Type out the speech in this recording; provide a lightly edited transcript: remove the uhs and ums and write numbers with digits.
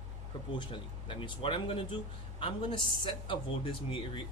Proportionally. That means what I'm going to do, I'm going to set a voltage